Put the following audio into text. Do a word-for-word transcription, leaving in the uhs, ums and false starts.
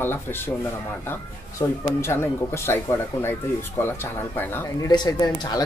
మళ్ళీ ఫ్రెష్ ఉందన్నమాట. సో ఇప్పటి నుంచి అన్న ఇంకొక స్ట్రైక్ పడకుండా అయితే చూసుకోవాలి ఛానల్ పైన. ఎన్ని డేస్ అయితే నేను చాలా.